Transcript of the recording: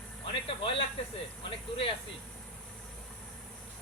অনেকটা ভয় লাগতেছে, অনেক দূরে আছি।